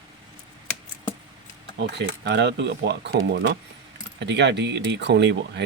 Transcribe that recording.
Okay ဒါတော့သူ့အပေါ်အခွံပေါ့နော်အဓိကဒီခွံလေးပေါ့။